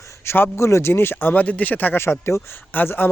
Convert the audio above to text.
সবগুলো জিনিস আমাদের দেশে থাকা সত্ত্বেও আজ।